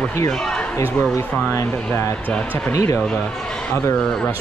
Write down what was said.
Here is where we find that Teppan Edo, the other